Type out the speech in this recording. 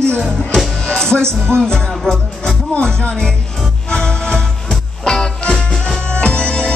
Yeah. Play some blues now, brother. Come on, Johnny.